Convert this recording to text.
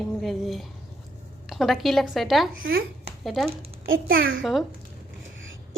ইংরেজি। এটা কি লেখছো এটা? হ্যাঁ। এটা? এটা। হুম।